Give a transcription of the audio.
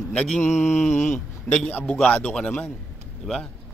Naging abogado ka naman, di ba?